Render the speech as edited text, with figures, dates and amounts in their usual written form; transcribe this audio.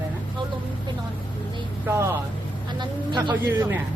เขาล้มไปนอนกับพื้นได้ยังไง ก็ อันนั้นไม่ ถ้าเขายืนเนี่ย